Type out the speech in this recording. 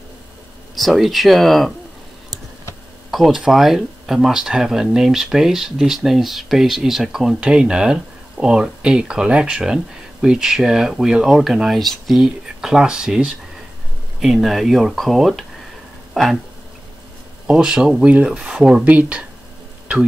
So each code file must have a namespace. This namespace is a container or a collection which will organize the classes in your code and also will forbid to